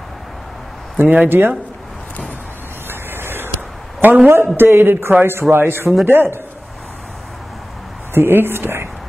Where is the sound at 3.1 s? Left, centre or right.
Right.